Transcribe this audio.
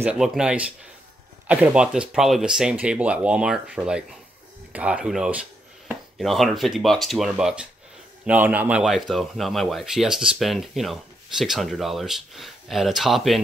That look nice. I could have bought this, probably the same table at Walmart for like, God, who knows? You know, 150 bucks, 200 bucks. No, not my wife though. Not my wife. She has to spend, you know, $600 at a top-end.